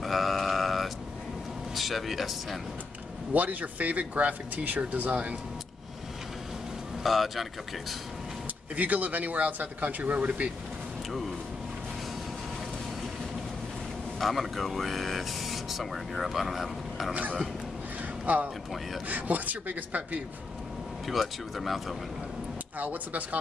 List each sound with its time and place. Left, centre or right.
0.0 s sheep: centre
1.8 s speech: centre
3.3 s speech: right
4.6 s speech: right
7.0 s speech: centre
8.7 s speech: right
10.1 s speech: right
14.2 s speech: centre
18.2 s speech: right
21.1 s speech: centre
22.8 s speech: right